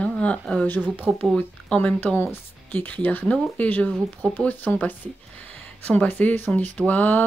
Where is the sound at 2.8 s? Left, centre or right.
Left.